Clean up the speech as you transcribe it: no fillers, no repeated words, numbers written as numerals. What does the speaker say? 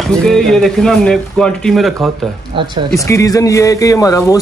क्योंकि ये देखें ना, हमने क्वांटिटी में रखा होता है। अच्छा। इसकी रीज़न ये है कि हमारा वो।